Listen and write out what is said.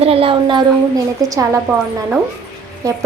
ఎలా ఉన్నారు? నేనైతే చాలా బాగున్నాను.